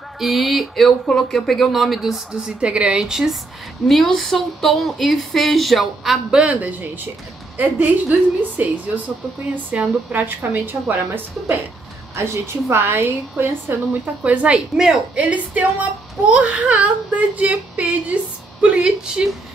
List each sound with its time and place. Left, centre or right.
0.2 s speech: centre
6.4 s a woman's voice: centre
14.2 s speech: centre